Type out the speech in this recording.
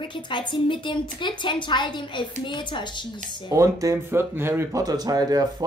Wicked 13 mit dem dritten Teil, dem Elfmeterschießen. Und dem vierten Harry Potter Teil, der